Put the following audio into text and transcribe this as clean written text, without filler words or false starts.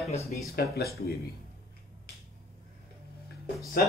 Plus b square plus 2ab। Sir।